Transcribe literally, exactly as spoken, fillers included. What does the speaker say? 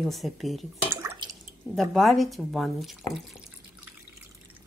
Перец. Добавить в баночку.